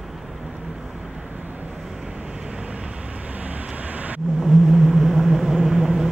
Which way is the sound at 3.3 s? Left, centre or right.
Right.